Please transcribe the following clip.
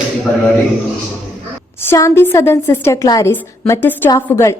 ഈ പരിപാടി. ശാന്തി Sadan sister Clarice, മറ്റ് സ്റ്റാഫുകൾ.